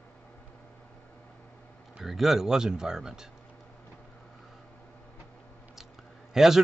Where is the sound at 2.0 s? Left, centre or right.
Centre.